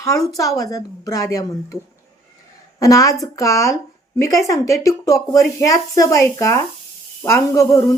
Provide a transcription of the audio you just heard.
हळूच आवाजात ब्राद्या म्हणतो. आणि आजकाल मी काय सांगते, टिकटॉकवर ह्याच बायका अंग भरून.